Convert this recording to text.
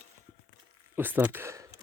Ось так.